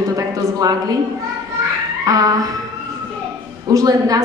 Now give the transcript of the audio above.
To takto zvládli. A už len na